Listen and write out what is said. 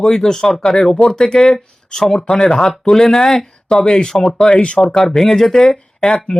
অবৈধ সরকারের ওপর থেকে সমর্থনের হাত তুলে নেয়, তবে এই সরকার ভেঙে যেতে এক।